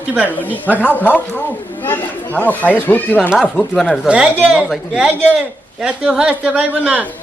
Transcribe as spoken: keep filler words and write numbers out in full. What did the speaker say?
কি পারবো নি? হ্যাঁ, খাও খাও খাও খাও, খাইয়ে শক্তি বানা, শক্তি বানা। এই যে এই যে এত হাসতে পারবো না।